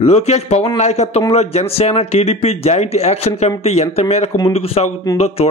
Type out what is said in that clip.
లోకేష్, పవన్ నాయకత్వంలో Janasena TDP joint action committee ఎంత మేరకు ముందుకు సాగుతుందో చూడాలి.